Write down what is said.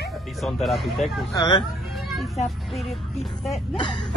Bisonterapithecus. A ver. Isapiripite.